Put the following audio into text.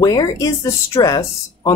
Where is the stress on